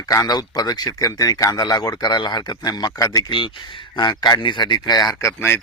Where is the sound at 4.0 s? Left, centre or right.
Left.